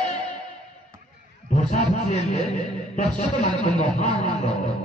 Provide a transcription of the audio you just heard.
ଭୁଷା ଭୁଷି ହେଲେ ଦର୍ଶକମାନଙ୍କ ମହାଆନନ୍ଦ।